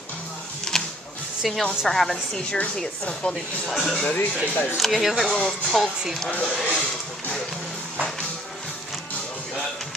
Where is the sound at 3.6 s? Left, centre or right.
Centre.